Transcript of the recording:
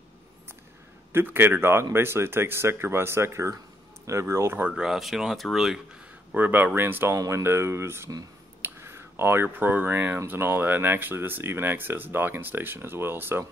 Dooplicator dock. Basically, it takes sector by sector of your old hard drive, so you don't have to really worry about reinstalling Windows and all your programs and all that. And actually, this even acts as a docking station as well. So